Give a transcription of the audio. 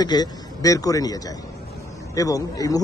থেকে বের করে নিয়ে যায় এবং এই।